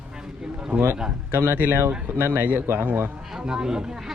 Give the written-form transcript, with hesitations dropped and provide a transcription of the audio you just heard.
งัวกับนัดที่แล้วนัดไหนเยอะกว่างัว นัดนี้